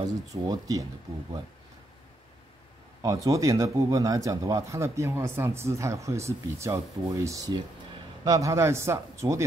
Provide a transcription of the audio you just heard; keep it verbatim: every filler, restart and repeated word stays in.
是浊点的部分。哦，浊点的部分来讲的话，它的变化上姿态会是比较多一些。那它在上浊点。